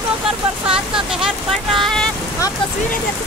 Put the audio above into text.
पर बरसात का कहर पड़ रहा है। आप तस्वीरें देख।